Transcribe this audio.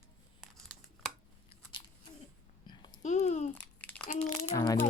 อันนี้ลง มาดู